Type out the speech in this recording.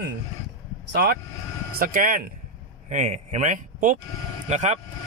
ซอส สแกน นี่เห็นไหมปุ๊บนะครับ